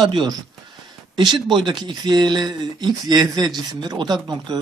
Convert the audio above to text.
Diyor. Eşit boydaki X, Y, Z cisimleri odak